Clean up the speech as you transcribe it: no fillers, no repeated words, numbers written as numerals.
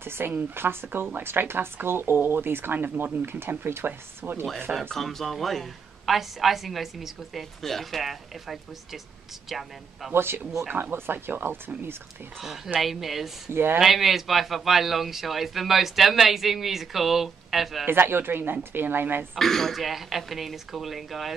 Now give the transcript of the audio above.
To sing classical, like straight classical, or these kind of modern contemporary twists? What do you prefer? Whatever comes our way. Yeah. I sing mostly musical theatre, to be fair, if I was just jamming. What's like your ultimate musical theatre? Les Mis. Yeah. Les Mis by far, by long shot, is the most amazing musical ever. Is that your dream then, to be in Les Mis? Oh god, yeah. Eponine is calling, guys.